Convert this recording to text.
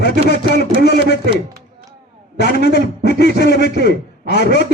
ప్రతిపక్షాలు పుల్లలు పెట్టి దాని మీద పిటిషన్లు పెట్టి ఆ రోడ్డు.